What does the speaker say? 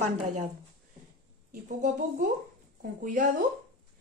Pan rallado. Y poco a poco, con cuidado,